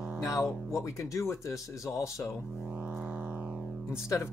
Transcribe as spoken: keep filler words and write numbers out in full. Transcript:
Now, what we can do with this is also, instead of